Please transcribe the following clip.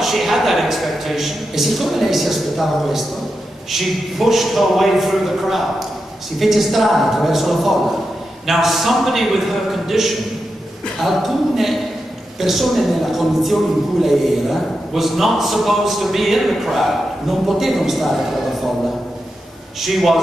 She had that expectation, E siccome lei si aspettava questo, she pushed her way through the crowd. Si fece strada attraverso la folla. Now, somebody with her condition Alcune persone nella condizione in cui lei era was not supposed to be in the crowd. Non potevano stare tra la folla. She was